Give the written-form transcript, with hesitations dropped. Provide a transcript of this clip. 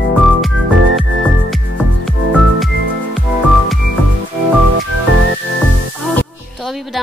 तो अभी बादाम।